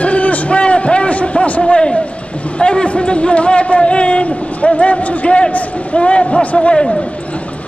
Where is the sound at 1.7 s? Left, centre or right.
Left.